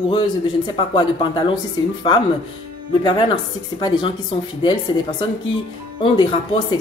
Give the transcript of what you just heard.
De je ne sais pas quoi, de pantalon si c'est une femme. Le pervers narcissique, c'est pas des gens qui sont fidèles, c'est des personnes qui ont des rapports sexuels.